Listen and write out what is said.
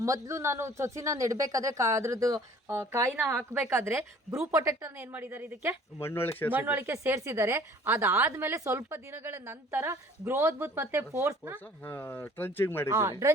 ಮೊದಲು ನಾನು ಸಸಿನ ನೆಡಬೇಕಾದ್ರೆ ಅದ್ರದ್ದು ಕಾಯಿನ ಹಾಕ್ಬೇಕಾದ್ರೆ ಬ್ರೂ ಪ್ರೊಟೆಕ್ಟರ್ನ ಏನ್ ಮಾಡಿದ್ದಾರೆ, ಇದಕ್ಕೆ ಮಣ್ಣೊಳಗೆ ಸೇರ್ಸಿದ್ದಾರೆ. ಮಣ್ಣೊಳಗೆ ಸೇರಿಸಿದ್ದಾರೆ. ಅದಾದ್ಮೇಲೆ ಸ್ವಲ್ಪ ದಿನಗಳ ನಂತರ ಗ್ರೋತ್ ಮತ್ತೆ ಫೋರ್ಸ್ ಟ್ರಂಚಿಂಗ್ ಮಾಡಿದ್ದೀನಿ.